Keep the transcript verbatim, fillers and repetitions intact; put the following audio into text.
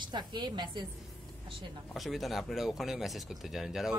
থাকে, মেসেজ আসে না। অসুবিধা নেই, আপনারা ওখানেও মেসেজ করতে জানেন যারা।